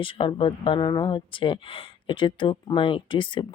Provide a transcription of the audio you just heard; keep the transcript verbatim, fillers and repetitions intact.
শরবত বানানো হচ্ছে। একটি তোকমায় একটি।